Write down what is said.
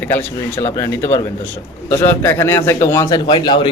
Collection ইনশাল্লাহ আপনারা নিতে পারবেন দর্শক। দর্শক, এখানে আছে একটা one side white Lahori.